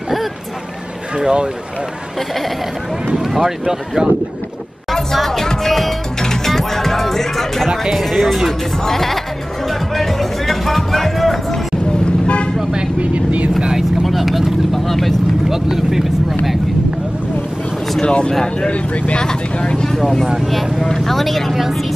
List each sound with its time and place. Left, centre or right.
1.1 s speech: right
3.2 s speech: centre
5.1 s music: centre
8.0 s speech: centre
9.7 s music: centre
12.0 s vehicle: left
13.0 s speech: right
14.0 s speech: centre
14.7 s speech: centre
15.5 s speech: centre
18.0 s speech: left
18.7 s speech: left
20.3 s speech: centre